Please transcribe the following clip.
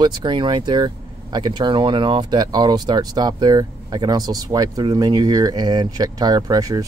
Split screen right there. I can turn on and off that auto start stop there. I can also swipe through the menu here and check tire pressures.